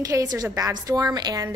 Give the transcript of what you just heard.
In case there's a bad storm and